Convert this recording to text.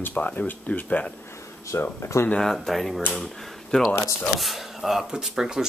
Spot. It was bad. So I cleaned that dining room, did all that stuff. Put the sprinklers.